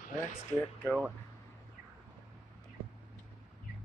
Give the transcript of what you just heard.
Let's get going.